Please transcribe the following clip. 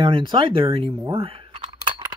Down inside there anymore.